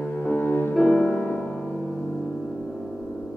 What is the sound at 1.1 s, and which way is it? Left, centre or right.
Music, left.